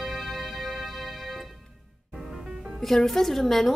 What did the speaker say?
You can refer to the manual